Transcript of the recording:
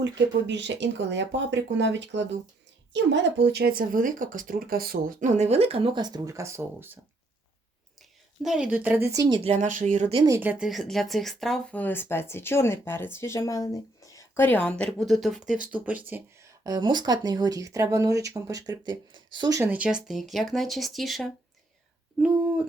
Цибульки побільше, інколи я паприку навіть кладу. І в мене виходить велика каструлька соусу. Ну, не велика, але каструлька соусу. Далі йдуть традиційні для нашої родини і для цих страв спеції. Чорний перець свіжемелений, коріандр буду товкти в ступочці, мускатний горіх треба ножичком пошкребти, сушений часник, як найчастіше. Ну,